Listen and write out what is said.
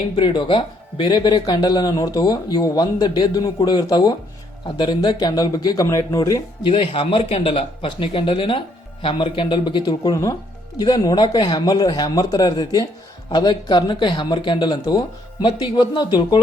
Time period ಒಳಗ ಬೇರೆ ಬೇರೆ ಕ್ಯಾಂಡಲ್ ಅನ್ನ ನೋಡ್ತಾವು. ಇವು ಒಂದು ಡೇದುನು ಕೂಡ ಇರ್ತಾವು. ಆದ್ದರಿಂದ ಕ್ಯಾಂಡಲ್ ಬಗ್ಗೆ ಗಮನ ಇಟ್ಟು ನೋಡ್ರಿ. ಇದು ಹ್ಯಾಮರ್ ಕ್ಯಾಂಡಲ್. ಫಸ್ಟ್ನೇ ಕ್ಯಾಂಡಲ್ ಏನ ಹ್ಯಾಮರ್ ಕ್ಯಾಂಡಲ್ ಬಗ್ಗೆ ತಿಳ್ಕೊಳ್ಳೋಣ. ಇದ ನೋಡಾಕ ಹ್ಯಾಮರ್ ತರ ಇರ್ತೈತಿ, ಅದಕ್ಕೆ ಕಾರಣಕ್ಕೆ ಹ್ಯಾಮರ್ ಕ್ಯಾಂಡಲ್ ಅಂತವು. ಮತ್ತೆ ಈಗ ಇವತ್ತು ನಾವು ತಿಳ್ಕೊಳ್ಳೋ.